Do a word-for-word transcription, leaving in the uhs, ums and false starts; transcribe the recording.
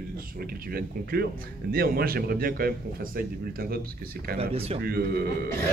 Sur lequel tu viens de conclure. Néanmoins, j'aimerais bien quand même qu'on fasse ça avec des bulletins de vote, parce que c'est quand même un peu Bah, bien sûr. plus euh,